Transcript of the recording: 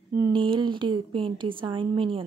Nail paint design minion.